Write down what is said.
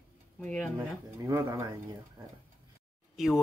Muy grande, ¿no? Del mismo tamaño. Y